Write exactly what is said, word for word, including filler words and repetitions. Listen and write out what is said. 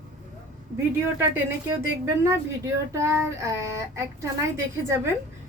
ভিডিওটা টেনে কেউ দেখবেন না, ভিডিওটা একটানাই দেখে যাবেন।